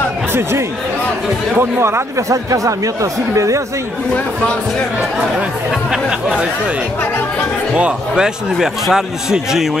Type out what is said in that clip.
Cidinho, comemorar aniversário de casamento assim, que beleza, hein? Não é fácil, né? É isso aí. Ó, festa aniversário de Cidinho, hein?